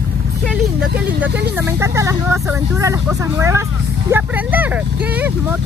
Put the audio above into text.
Qué lindo, qué lindo, qué lindo. Me encantan las nuevas aventuras, las cosas nuevas y aprender qué es moto.